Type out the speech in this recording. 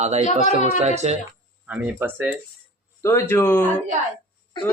দাদা এই পাশে বসে আছে, আমি এই পাশে। তোজো।